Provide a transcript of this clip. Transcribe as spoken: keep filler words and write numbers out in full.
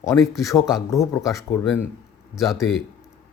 অনেক কৃষক আগ্রহ প্রকাশ করবেন যাতে।